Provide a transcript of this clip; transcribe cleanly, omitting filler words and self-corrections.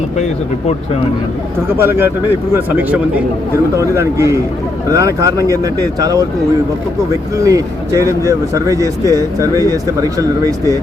Reports ఏమైనా? తురకపాలెం ఘటన మీద ఇప్పుడు కూడా సమీక్ష ఉంది, జరుగుతూ ఉంది. దానికి ప్రధాన కారణం ఏంటంటే చాలా వరకు ఒక్కొక్క వ్యక్తుల్ని చేయడం, సర్వే చేస్తే పరీక్షలు నిర్వహిస్తే.